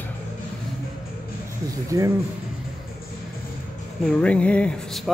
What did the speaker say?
This is the gym. Little ring here for